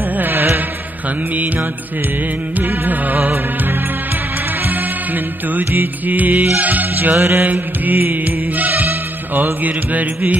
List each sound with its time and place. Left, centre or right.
0.1 s music: right
1.3 s music: right